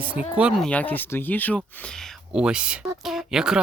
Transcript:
Корм, неякісну їжу. Ось. Якраз.